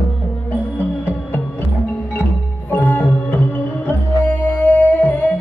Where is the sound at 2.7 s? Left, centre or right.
Left.